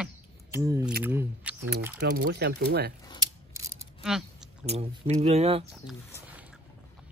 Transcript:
Cho múa xem chúng này. Mình vừa nhá.